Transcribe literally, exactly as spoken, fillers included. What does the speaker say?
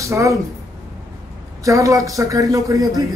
साल में चार लाख सरकारी नौकरियां दी गई।